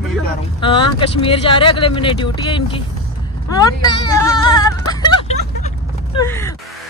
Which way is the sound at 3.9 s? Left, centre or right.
Centre.